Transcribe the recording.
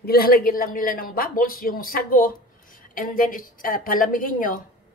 Nilalagyan lang nila ng bubbles yung sago. And then, palamigin nyo.